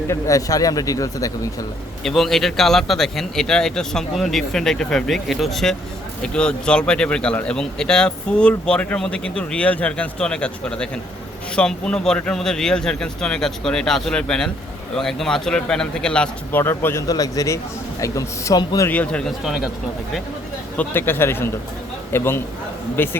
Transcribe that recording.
একটা শাড়ি আমরা ডিটেলসে দেখাবো ইনশাল্লাহ। এবং এটার কালারটা দেখেন, এটা এটা সম্পূর্ণ ডিফারেন্ট একটা ফ্যাব্রিক। এটা হচ্ছে একটু জলপাই টাইপের কালার এবং এটা ফুল বডিটার মধ্যে কিন্তু রিয়েল ঝাড়খান স্টোনে কাজ করা। দেখেন, সম্পূর্ণ বডিটার মধ্যে রিয়েল ঝাড়খান স্টোনে কাজ করে। এটা আঁচলের প্যানেল এবং একদম আঁচলের প্যানেল থেকে লাস্ট বর্ডার পর্যন্ত লাক্সারি একদম সম্পূর্ণ রিয়েল ঝাড়খান স্টোনে কাজ করা থাকবে। প্রত্যেকটা শাড়ি সুন্দর এবং বেসিক।